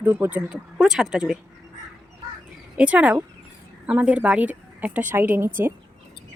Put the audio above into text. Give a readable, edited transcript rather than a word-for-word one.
দূর পর্যন্ত, পুরো ছাদটা জুড়ে। এছাড়াও আমাদের বাড়ির একটা সাইডে নিচে।